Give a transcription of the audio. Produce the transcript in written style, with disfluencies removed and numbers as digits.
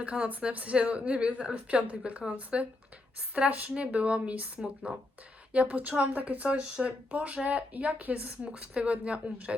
Wielkanocny, w sensie, no nie wiem, ale w piątek wielkanocny, strasznie było mi smutno. Ja poczułam takie coś, że Boże, jak Jezus mógł tego dnia umrzeć.